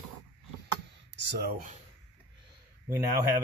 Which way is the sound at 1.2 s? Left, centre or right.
Right.